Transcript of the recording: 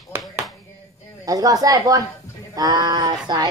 Let's go outside, boy. Sorry.